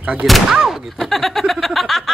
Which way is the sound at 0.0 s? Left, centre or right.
Right.